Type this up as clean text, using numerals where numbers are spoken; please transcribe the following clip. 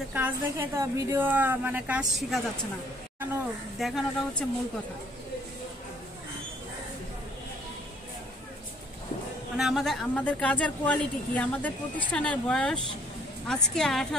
কাজ দেখে তো ভিডিও মানে কাজ শেখা যাচ্ছে না, কেন দেখানোটা হচ্ছে মূল কথা। মানে আমাদের কাজের কোয়ালিটি কি, আমাদের প্রতিষ্ঠানের বয়স আজকে 18।